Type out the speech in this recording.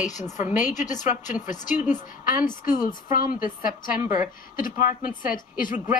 For major disruption for students and schools from this September. The department said it regrets.